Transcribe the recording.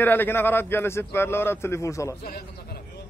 Yeraligini qarab kelishib berilaveradi telefon solib.